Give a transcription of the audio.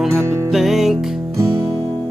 Don't have to think.